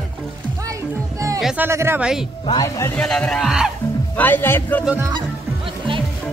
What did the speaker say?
कैसा लग रहा है भाई? भाई बढ़िया लग रहा है भाई, लाइक कर दो ना।